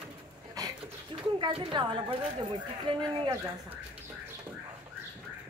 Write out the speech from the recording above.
Tikun काहीतरी लावायला पाहिजे होते, मग तिथल्या निघायचं असा.